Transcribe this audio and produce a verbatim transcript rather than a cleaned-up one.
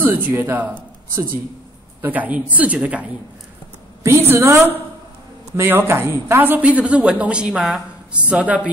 视觉的刺激的感应，视觉的感应。鼻子呢？没有感应。大家说鼻子不是闻东西吗？蛇的鼻。